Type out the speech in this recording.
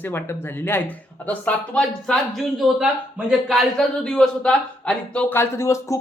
वाटप झालेले आहेत. आता 7 जून जो होता, म्हणजे कालचा जो दिवस होता आणि तो कालचा दिवस खूप.